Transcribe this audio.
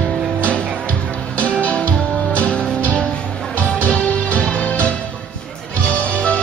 (no speech)